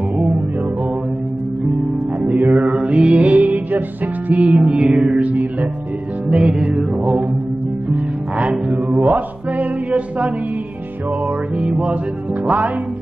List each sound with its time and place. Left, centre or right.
2.1 s music: right
7.9 s music: right